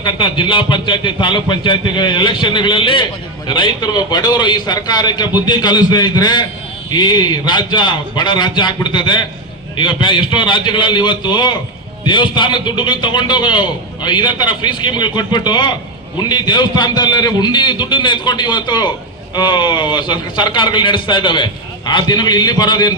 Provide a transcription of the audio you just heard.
ಜಿಲ್ಲಾ ಪಂಚಾಯತಿ, ತಾಲೂಕ್ ಪಂಚಾಯತಿ ಎಲೆಕ್ಷನ್ಗಳಲ್ಲಿ ರೈತರು, ಬಡವರು ಈ ಸರ್ಕಾರಕ್ಕೆ ಬುದ್ಧಿ ಕಲಿಸದೇ ಇದ್ರೆ ಈ ರಾಜ್ಯ ಬಡ ರಾಜ್ಯ ಆಗ್ಬಿಡ್ತದೆ. ಈಗ ಎಷ್ಟೋ ರಾಜ್ಯಗಳಲ್ಲಿ ಇವತ್ತು ದೇವಸ್ಥಾನ ದುಡ್ಡುಗಳು ತಗೊಂಡು ಇದೇ ತರ ಫ್ರೀ ಸ್ಕೀಮ್ಗಳು ಕೊಟ್ಬಿಟ್ಟು ಉಂಡಿ ದೇವಸ್ಥಾನದಲ್ಲಿ ಉಂಡಿ ದುಡ್ಡನ್ನ ಎತ್ಕೊಂಡು ಇವತ್ತು ಸರ್ಕಾರಗಳು ನಡೆಸ್ತಾ ಇದ್ದಾವೆ. ಆ ದಿನಗಳು ಇಲ್ಲಿ ಬರೋದೇನು.